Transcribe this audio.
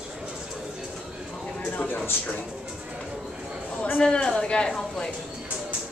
They put down a string. No, the guy at home plate.